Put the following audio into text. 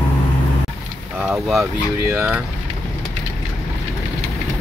Lawa view dia.